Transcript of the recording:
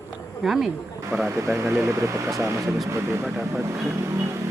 Yummy. Parati tayong nalilibre pagkasama si Miss Puti ba dapat.